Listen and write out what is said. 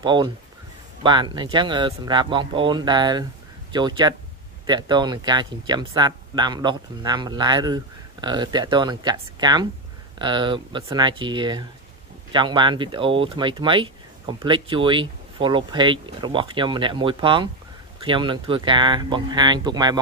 ប្អូនបាទអញ្ចឹងសម្រាប់បងប្អូនដែលចូលចិត្តតាក់ទងនឹងការចិញ្ចឹមសត្វដាំដុះដំណាំបន្លែឬតាក់ទងនឹងកសិកម្មបើសិនជាចង់បានវីដេអូថ្មីថ្មីកុំភ្លេចជួយ follow page របស់ខ្ញុំម្នាក់មួយផងខ្ញុំនឹងធ្វើការបង្ហាញពុកម៉ែ។